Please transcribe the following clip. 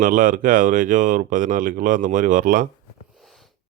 நல்லா இருக்குது. ஆவரேஜாக ஒரு 14 கிலோ அந்த மாதிரி வரலாம்.